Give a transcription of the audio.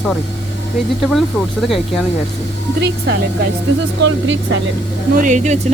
Sorry, vegetable fruits ഇത് കഴിക്കാമെന്ന് വിചാരിച്ചു. Greek salad, guys. This is called Greek salad. എന്നൊരു എഴുതി വെച്ചിട്ടുണ്ട്.